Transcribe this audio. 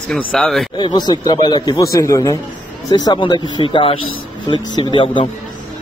Que não sabem. Ei, você que trabalha aqui, vocês dois, né? Vocês sabem onde é que fica a haste flexível de algodão?